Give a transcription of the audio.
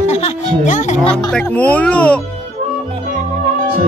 Nyontek mulu.